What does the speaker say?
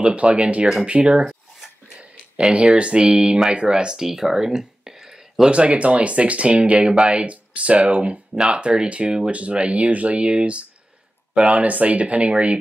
To plug into your computer. And here's the micro SD card. It looks like it's only 16 gigabytes, so not 32, which is what I usually use. But honestly, depending where you